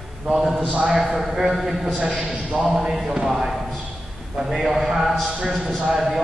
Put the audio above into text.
nor the desire for earthly possessions dominate your lives, but may your heart's first desire be